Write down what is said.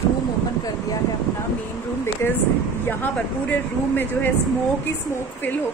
Room open कर दिया है अपना main room, because यहाँ पर पूरे रूम में जो है स्मोक ही स्मोक फिल हो।